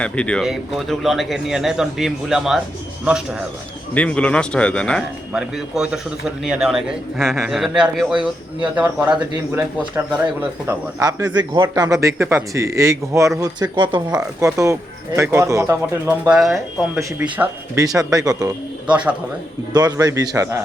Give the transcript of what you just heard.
Video. এই কবুতরগুলো অনেকে নিয়ে নেয়, তখন ডিমগুলো আমার নষ্ট হয়ে যায়। ডিমগুলো নষ্ট হয়ে যায় না? হ্যাঁ, মানে কবুতর শুধু শুধু নিয়ে নেয় অনেকে। হ্যাঁ হ্যাঁ এই জন্য আর কি ওই নিয়তে আমার করা যে ডিমগুলো আমি পোস্টার দ্বারা এগুলো ফুটাবো আর কি। আপনি যে ঘরটা আমরা দেখতে পাচ্ছি, এই ঘর হচ্ছে কত কত বাই এই ঘর কত? মোটামুটি লম্বায় কম বেশি 20 হাত। 20 হাত বাই কত? 10 হাত হবে। 10 বাই 20 হাত। হ্যাঁ।